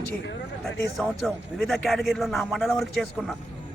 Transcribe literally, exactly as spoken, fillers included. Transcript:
ప్రతి సంవత్సరం వివిధ కేటగిరీలో నా మండలం వరకు చేసుకున్నా.